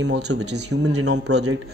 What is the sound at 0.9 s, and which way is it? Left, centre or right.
Speech, right.